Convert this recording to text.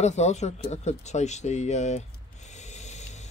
I thought I could taste the.